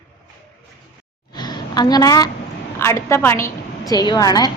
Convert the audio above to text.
അങ്ങനെ അടുത്ത പണി ചെയ്യുവാണ്.